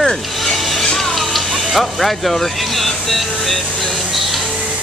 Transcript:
Oh, ride's over.